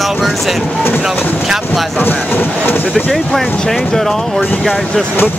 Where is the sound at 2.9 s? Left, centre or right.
Centre.